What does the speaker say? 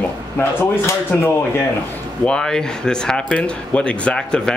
Now it's always hard to know, again, why this happened, what exact event.